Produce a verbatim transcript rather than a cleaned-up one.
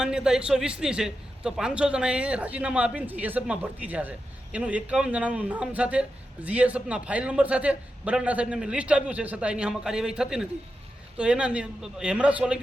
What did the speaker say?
માન્યતા એકસો વીસની છે તો પાંચસો જણાએ રાજીનામા આપીને જીએસએફમાં ભરતી થયા છે. એનું એકાવન જણાનું નામ સાથે, જીએસએફના ફાઇલ નંબર સાથે બરંડા સાહેબને મેં લિસ્ટ આપ્યું છે, છતાં એની આમાં કાર્યવાહી થતી નથી. તો એના હેમરાજ સોલંકી.